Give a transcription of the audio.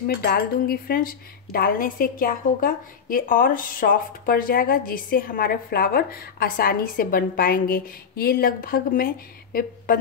में डाल दूंगी फ्रेंड्स। डालने से क्या होगा, ये और सॉफ्ट पड़ जाएगा, जिससे हमारे फ्लावर आसानी से बन पाएंगे। ये लगभग मैं